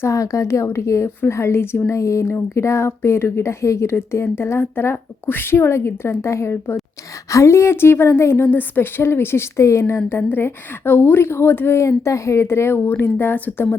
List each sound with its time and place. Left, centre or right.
0.0 s a woman's voice: left